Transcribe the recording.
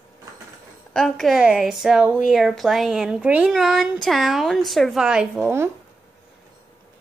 Okay, so we are playing Green Run Town Survival.